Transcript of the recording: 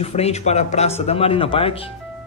De frente para a Praça da Marina Park.